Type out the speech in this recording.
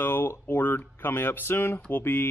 Ordered coming up soon will be